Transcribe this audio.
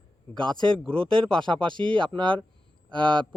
গাছের গ্রোথের পাশাপাশি আপনার।